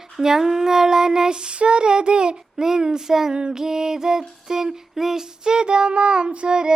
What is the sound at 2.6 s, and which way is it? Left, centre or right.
Child singing, right.